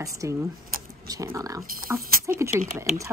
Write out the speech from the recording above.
Testing channel now. I'll take a drink of it and tell.